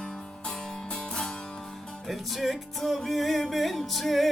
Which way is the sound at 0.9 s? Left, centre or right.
Centre.